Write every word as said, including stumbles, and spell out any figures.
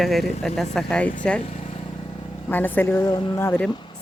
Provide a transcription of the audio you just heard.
എല്ലാം സഹായിച്ചാൽ മനസ്സലിവ് തോന്നുന്ന അവരും.